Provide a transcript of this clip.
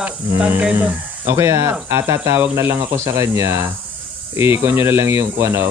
Saan kayo doon? O kaya, tatawag na lang ako sa kanya. I-con nyo na lang yung kung ano.